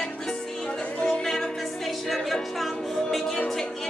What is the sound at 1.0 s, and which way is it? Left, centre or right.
Music, centre.